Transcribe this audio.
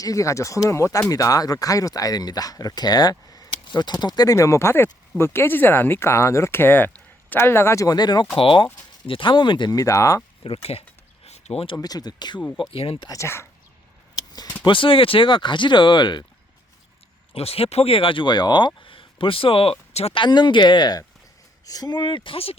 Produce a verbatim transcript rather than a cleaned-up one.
질겨 가지고 손을 못 땁니다. 이렇게 가위로 따야 됩니다. 이렇게 톡톡 때리면 뭐 바닥에 뭐 깨지지 않으니까 이렇게 잘라 가지고 내려놓고 이제 담으면 됩니다. 이렇게 요건 좀 며칠 더 키우고 얘는 따자. 벌써 이게 제가 가지를 요 세 포기 해가지고요. 벌써 제가 땄는 게 스물다섯.